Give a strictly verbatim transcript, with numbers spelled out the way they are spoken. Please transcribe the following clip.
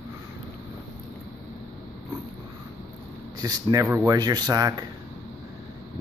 Just never was your sock.